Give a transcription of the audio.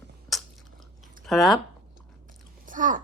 Sarap? Sarap.